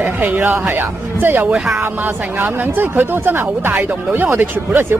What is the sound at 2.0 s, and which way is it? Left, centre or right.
Speech, right.